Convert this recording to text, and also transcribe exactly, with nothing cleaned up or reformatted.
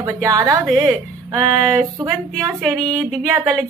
பத்தியா? அதாவது சுகந்தியும் சரி, திவ்யா கள்ளச்சி.